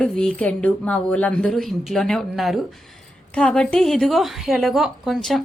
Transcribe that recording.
Weekend మా వాళ్ళందరూ ఇంట్లోనే ఉన్నారు కాబట్టి ఇదిగో ఎలాగో కొంచెం.